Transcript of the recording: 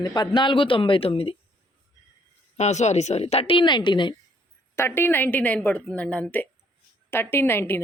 1499, sorry, 1399, 1399 పడుతుందండి, అంతే, 1399.